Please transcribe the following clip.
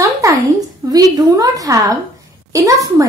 Sometimes we do not have enough money.